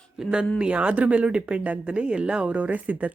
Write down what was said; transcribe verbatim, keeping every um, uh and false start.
ನನ್ನ ಯಾವ್ದ್ರ ಮೇಲೂ ಡಿಪೆಂಡ್ ಆಗ್ದೇ ಎಲ್ಲ ಅವರವರೇ ಸಿದ್ಧತೆ.